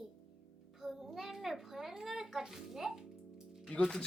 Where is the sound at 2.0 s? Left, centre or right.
Centre.